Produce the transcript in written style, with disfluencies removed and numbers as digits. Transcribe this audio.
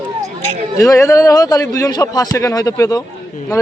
যদি এদের হতো তাহলে দুজন সব ফার্স্ট সেকেন্ড হয়তো পেতো, নাহলে।